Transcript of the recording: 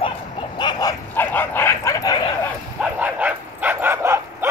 (no speech)